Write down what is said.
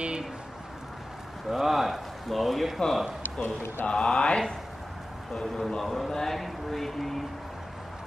Good. Slow your pose. Close your thighs. Close your lower leg and breathing.